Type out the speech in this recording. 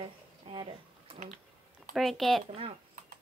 I had to Break it. Take them out.